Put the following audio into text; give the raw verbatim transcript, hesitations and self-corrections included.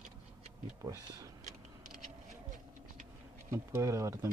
Y pues no pude grabar tanto.